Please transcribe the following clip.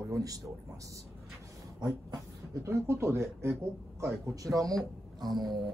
うようにしております。はい。ということで、今回こちらも、